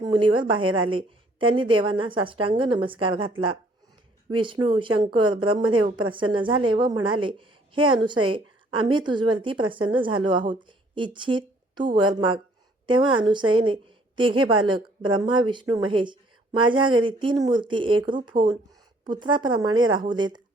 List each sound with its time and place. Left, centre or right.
0.0 s a woman's voice: centre